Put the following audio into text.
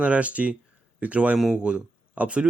Нарешті відкриваємо угоду. Абсолютно.